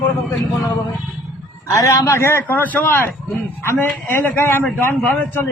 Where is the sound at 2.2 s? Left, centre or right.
Left.